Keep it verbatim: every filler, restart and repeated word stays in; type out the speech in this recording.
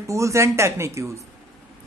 Tools and technique use.